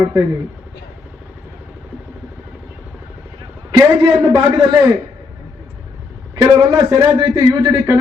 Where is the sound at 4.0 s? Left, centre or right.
Right.